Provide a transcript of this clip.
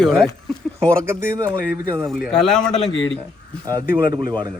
ഉറക്കത്തിൽ നിന്ന് നമ്മൾ ഏൽപ്പിച്ചു തന്ന പുള്ളിയാണ്. കലാമണ്ഡലം കേടി. അടിപൊളിയായിട്ട് പുള്ളി പാടും.